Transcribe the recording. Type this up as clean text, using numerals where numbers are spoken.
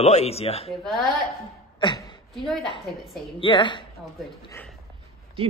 A lot easier. Pivot. Do you know that pivot scene? Yeah. Oh, good. Do you